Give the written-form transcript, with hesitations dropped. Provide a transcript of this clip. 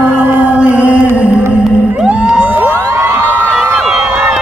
Yeah.